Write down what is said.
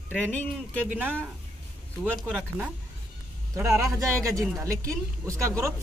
Training के बिना सुअर को रखना थोड़ा रह जाएगा जिंदा, लेकिन उसका ग्रोथ।